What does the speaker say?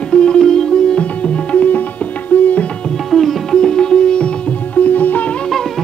(no speech)